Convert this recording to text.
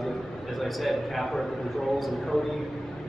As I said, Capper at the controls and Cody.